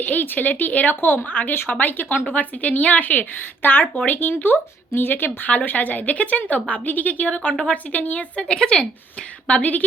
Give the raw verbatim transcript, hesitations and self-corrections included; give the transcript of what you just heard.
এই ছেলেটি এরকম আগে সবাইকে কন্ট্রোভার্সিতে নিয়ে আসে, তারপরে কিন্তু নিজেকে ভালো সাজায়। দেখেছেন তো বাবলিদিকে কীভাবে কন্ট্রোভার্সিতে নিয়ে এসছে, দেখেছেন বাবলিদি?